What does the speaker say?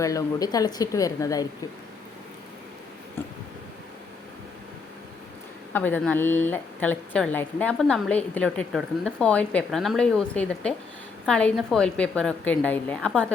വെള്ളവും കൂടി തിളച്ചിട്ട് വരുന്നതായിരിക്കും. അപ്പോൾ ഇത് നല്ല തിളച്ച വെള്ളമായിട്ടുണ്ട്. അപ്പോൾ നമ്മൾ ഇതിലോട്ട് ഇട്ട് കൊടുക്കുന്നത് ഫോയിൽ പേപ്പറാണ്. നമ്മൾ യൂസ് ചെയ്തിട്ട് കളയുന്ന ഫോയിൽ പേപ്പറൊക്കെ ഉണ്ടായില്ലേ, അപ്പോൾ.